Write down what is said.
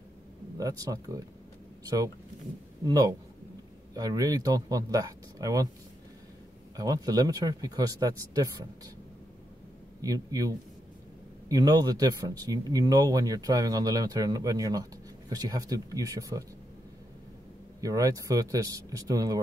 That's not good. So no, I really don't want that. I want the limiter because that's different. You know the difference. You know when you're driving on the limiter and when you're not, because you have to use your foot. Your right foot is doing the work.